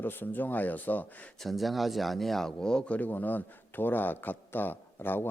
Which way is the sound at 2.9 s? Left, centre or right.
Left.